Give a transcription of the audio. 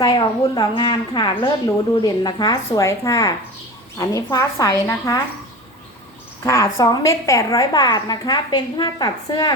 ส่ออกบุญออกงานค่ะ เลิศหรูดูเด่นนะคะ สวยค่ะ อันนี้ฟ้าใสนะคะ ค่ะ2 เม็ด800 บาทนะคะ เป็นผ้าตัดเสื้อ